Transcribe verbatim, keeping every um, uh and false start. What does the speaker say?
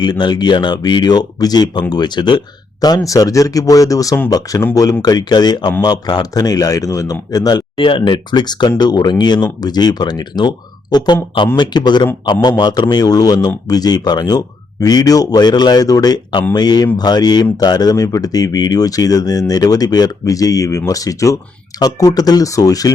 നൽകിയാണ് വീഡിയോ വിജയ് പങ്കുവച്ചത്. താൻ സർജറിക്ക് പോയ ദിവസം ഭക്ഷണം പോലും കഴിക്കാതെ അമ്മ പ്രാർത്ഥനയിലായിരുന്നുവെന്നും എന്നാൽ നെറ്റ്ഫ്ലിക്സ് കണ്ട് ഉറങ്ങിയെന്നും വിജയ് പറഞ്ഞിരുന്നു. ഒപ്പം അമ്മയ്ക്ക് പകരം അമ്മ മാത്രമേ ഉള്ളൂവെന്നും വിജയ് പറഞ്ഞു. വീഡിയോ വൈറലായതോടെ അമ്മയെയും ഭാര്യയെയും താരതമ്യപ്പെടുത്തി വീഡിയോ ചെയ്തതിന് നിരവധി പേർ വിജയിയെ വിമർശിച്ചു. അക്കൂട്ടത്തിൽ സോഷ്യൽ.